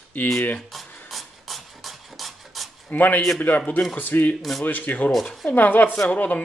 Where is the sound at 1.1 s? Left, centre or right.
Centre.